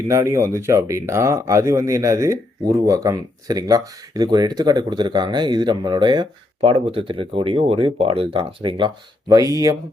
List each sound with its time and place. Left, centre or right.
0.1 s speech: centre